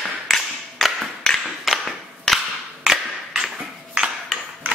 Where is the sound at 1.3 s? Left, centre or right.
Centre.